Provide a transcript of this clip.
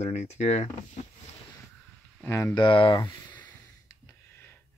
Underneath here. And